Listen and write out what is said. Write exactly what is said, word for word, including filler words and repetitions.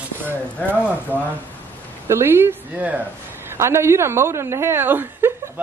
Okay, they're almost gone. The leaves? Yeah. I know you done mowed them to hell.